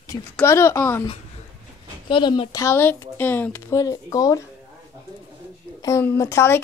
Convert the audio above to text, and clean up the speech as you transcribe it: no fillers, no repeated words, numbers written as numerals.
To go to metallic and put it gold and metallic.